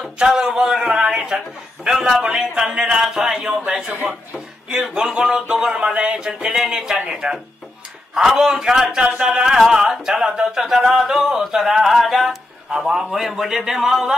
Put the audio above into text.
चल बोल लगाने छन बिमला बने तन्ने रासा यो भैंसु ये गुनगुनो दोबर माले छन के नहीं चलने छन। अब उनका चल चला चला दो तो चला दो तो राजा। अब वो बोले बेमाला।